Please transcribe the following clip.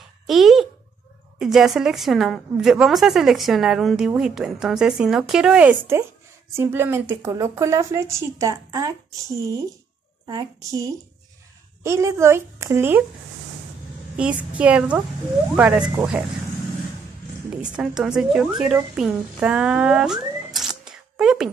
Y ya seleccionamos, vamos a seleccionar un dibujito. Entonces, si no quiero este, simplemente coloco la flechita aquí, aquí, y le doy clic izquierdo para escoger. Listo, entonces yo quiero pintar, voy a pintar.